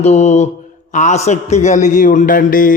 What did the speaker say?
ఆసక్తి కలిగి ఉండండి.